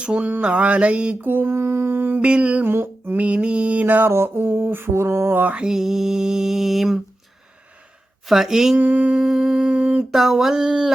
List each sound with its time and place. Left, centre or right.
0.0 s a sound: right
0.4 s mantra: right
1.2 s humming: right
1.5 s humming: right
2.2 s mantra: right
2.6 s mantra: right
3.2 s mantra: right
4.1 s humming: right
4.9 s music: right
5.5 s mantra: centre
8.3 s mantra: centre
8.8 s mantra: right
9.1 s mantra: centre; by 10.1 s right
10.1 s mantra: centre